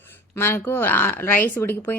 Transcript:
మనకు రైస్ ఉడికిపోయిన.